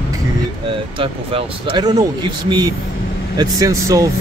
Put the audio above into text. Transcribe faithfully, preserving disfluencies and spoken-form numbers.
Uh, type of houses. I don't know, it gives me a sense of.